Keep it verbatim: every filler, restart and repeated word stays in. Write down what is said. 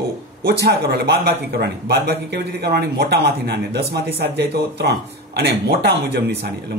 ઓછા કરવા એટલે બાદબાકી કરવાની. બાદબાકી કેવી રીતે કરવાની? મોટામાંથી નાને, દસમાંથી સાત જાય તો ત્રણ, અને મોટા મુજબ નિશાની એટલે.